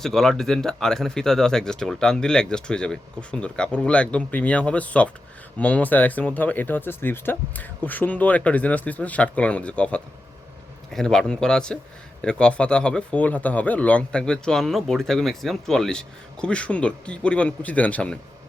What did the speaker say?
গলার ডিজাইনটা, আর এখানে ফিতা দেওয়া আছে অ্যাডজাস্টেবল, টান দিলে অ্যাডজাস্ট হয়ে যাবে। খুব সুন্দর কাপড়গুলো একদম প্রিমিয়াম হবে, সফট মোমোস অ্যালেক্সের মধ্যে হবে। এটা হচ্ছে স্লিভসটা, খুব সুন্দর একটা ডিজাইনের স্লিভস আছে, শার্ট কলার মধ্যে কফ হাতা, এখানে বাটন করা আছে। এটা কফ হাতা হবে, ফুল হাতা হবে, লং থাকবে 54, বডি থাকবে ম্যাক্সিমাম 44। খুবই সুন্দর, কি পরিমাণ কুচি দেখেন সামনে।